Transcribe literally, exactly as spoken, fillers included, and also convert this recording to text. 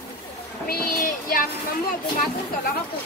มียำมะม่วงปูม้ากุ้งสดแล้วก็ปู